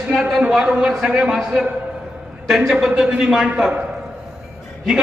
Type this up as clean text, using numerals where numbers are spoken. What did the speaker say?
आणि वारंवार सगळ्या भाषेत त्यांच्या पद्धतीने मांडतात. ही.